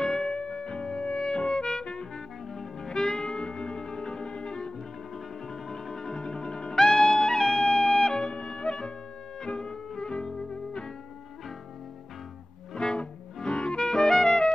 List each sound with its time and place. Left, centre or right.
0.0 s music: left
6.8 s brass instrument: centre
7.1 s music: left
12.7 s music: left